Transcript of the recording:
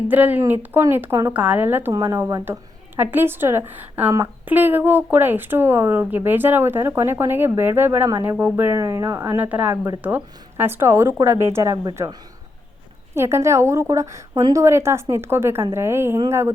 ಇದರಲ್ಲಿ ನಿಂತ್ಕೊಂಡು ನಿಂತ್ಕೊಂಡು ಕಾಲೆಲ್ಲ ತುಂಬ ನೋವು ಬಂತು. ಅಟ್ಲೀಸ್ಟ್ ಮಕ್ಕಳಿಗೂ ಕೂಡ ಎಷ್ಟು ಅವ್ರಿಗೆ ಬೇಜಾರಾಗೋಯ್ತು ಅಂದರೆ ಕೊನೆ ಕೊನೆಗೆ ಬೇಡವೇ ಬೇಡ, ಮನೆಗೆ ಹೋಗ್ಬಿಡೋಣೇನೋ ಅನ್ನೋ ಥರ ಆಗಿಬಿಡ್ತು. ಅಷ್ಟು ಅವರು ಕೂಡ ಬೇಜಾರಾಗಿಬಿಟ್ರು. ಯಾಕಂದರೆ ಅವರು ಕೂಡ 1.5 ತಾಸು ನಿಂತ್ಕೋಬೇಕಂದ್ರೆ ಹೆಂಗಾಗುತ್ತೆ.